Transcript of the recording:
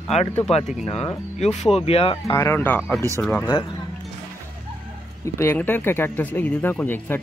அடுத்து பார்த்தீங்கன்னா யூஃபோபியா அரண்டா அப்படி சொல்லுவாங்க. இப்போ என்கிட்ட இருக்க கேக்டஸில் இதுதான் கொஞ்சம்.